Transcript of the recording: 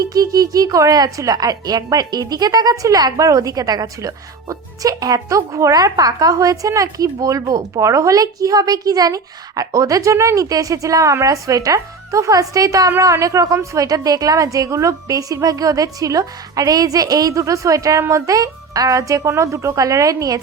কি কি কি করে যাচ্ছিলো, আর একবার এদিকে তাকাচ্ছিল, একবার ওদিকে তাকাচ্ছিল। হচ্ছে এত ঘোড়ার পাকা হয়েছে না কি বলবো, বড় হলে কি হবে কি জানি। আর ওদের জন্যই নিতে এসেছিলাম আমরা সোয়েটার। তো ফার্স্টেই তো আমরা অনেক রকম সোয়েটার দেখলাম, আর যেগুলো বেশিরভাগই ওদের ছিল। আর এই যে এই দুটো সোয়েটারের মধ্যে যে কোনো দুটো কালারের নিয়েছি।